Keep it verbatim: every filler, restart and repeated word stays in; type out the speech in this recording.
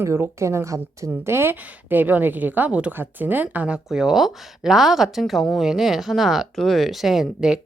요렇게는 같은데 네 변의 길이가 모두 같지는 않았고요. 라 같은 경우에는 하나, 둘, 셋, 넷.